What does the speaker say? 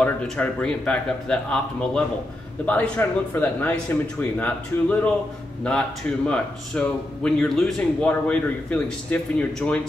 To try to bring it back up to that optimal level. The body's trying to look for that nice in between, not too little, not too much. So when you're losing water weight or you're feeling stiff in your joints,